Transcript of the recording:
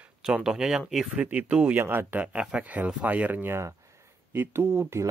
Contohnya yang Ifrit itu yang ada efek Hellfire-nya. Itu di